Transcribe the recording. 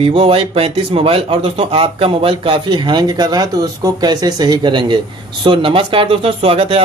Vivo Y35 mobile और दोस्तों आपका मोबाइल काफ़ी हैंग कर रहा है तो उसको कैसे सही करेंगे। सो नमस्कार दोस्तों, स्वागत है।